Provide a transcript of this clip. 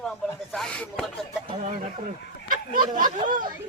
சாட்சி முகூர்த்தத்தை.